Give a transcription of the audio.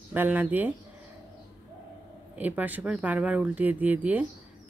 বেলনা দিয়ে এপাশ সেপাশ বারবার উল্টিয়ে দিয়ে দিয়ে।